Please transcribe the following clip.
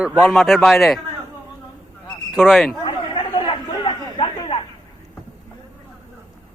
বল মাঠের বাইরে, থ্রোইন।